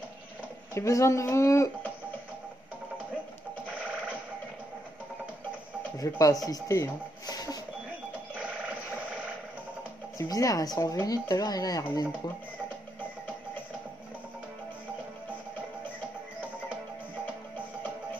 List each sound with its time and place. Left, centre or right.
0.7 s speech: left
5.9 s speech: left
10.1 s speech: left